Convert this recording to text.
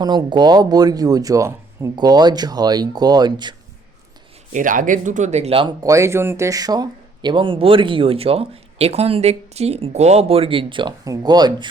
গ বর্গীয় জ, গজ হয়, গজ। এর আগের দুটো দেখলাম কয়ে যন্ত্রের স এবং বর্গীয় জ, এখন দেখছি গ বর্গীয় জ, গজ।